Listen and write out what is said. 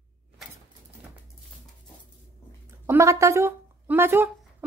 엄마 갖다 줘. 엄마 줘.